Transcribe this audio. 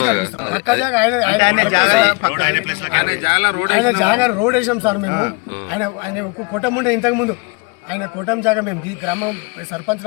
పక్క జాగా ఆయన జాగా రోడ్. ఆయన జాగా రోడ్ వేసాం సార్ మేము. ఆయన ఒక కొట్టం ఉండే ఇంతకు ముందు, ఆయన కొట్టం జాగా మేము ఈ గ్రామం సర్పంచ్.